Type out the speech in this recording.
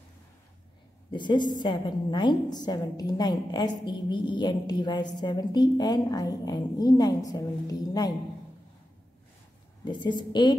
This is 7 9 79. S E V E N T Y 70 N I N E 9 79. This is 8.